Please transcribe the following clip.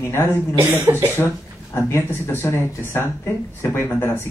Eliminar o disminuir la exposición a ambientes, situaciones estresantes, se puede mandar a